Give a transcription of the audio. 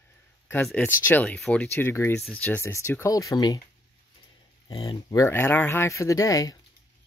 Because it's chilly. 42 degrees is just, it's too cold for me. And we're at our high for the day.